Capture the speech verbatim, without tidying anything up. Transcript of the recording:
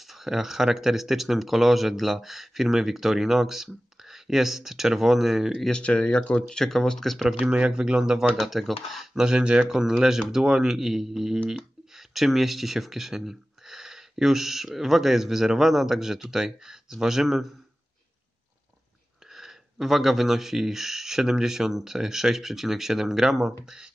W charakterystycznym kolorze dla firmy Victorinox. Jest czerwony. Jeszcze jako ciekawostkę sprawdzimy, jak wygląda waga tego narzędzia, jak on leży w dłoni i, i czy mieści się w kieszeni. Już waga jest wyzerowana, także tutaj zważymy. Waga wynosi siedemdziesiąt sześć przecinek siedem grama.